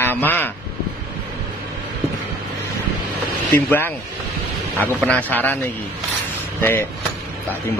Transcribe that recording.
Pertama timbang, aku penasaran iki. Sik, tak timbang.